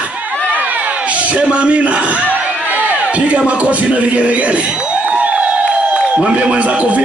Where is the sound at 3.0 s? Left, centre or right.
Right.